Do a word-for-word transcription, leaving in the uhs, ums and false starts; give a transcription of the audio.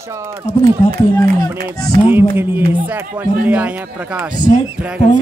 अपने खाते में अपने टीम के लिए सेट पॉइंट ले आए हैं प्रकाश ड्रैगन।